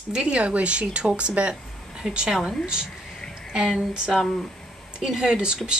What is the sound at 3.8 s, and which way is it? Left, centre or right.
Speech, right.